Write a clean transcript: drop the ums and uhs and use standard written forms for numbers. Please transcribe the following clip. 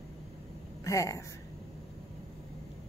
Half.